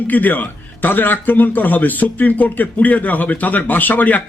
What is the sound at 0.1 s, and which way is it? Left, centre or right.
A man's voice, left.